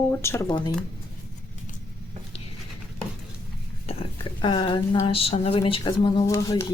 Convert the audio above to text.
Червоний. Так, наша новиночка з минулого.